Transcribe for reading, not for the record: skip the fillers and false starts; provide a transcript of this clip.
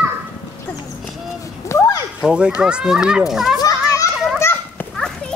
Թողեք ասնեմ իրան։